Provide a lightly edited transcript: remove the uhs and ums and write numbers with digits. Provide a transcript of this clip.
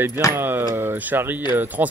Eh bien, charrie.